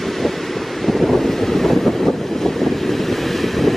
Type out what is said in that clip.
(no speech)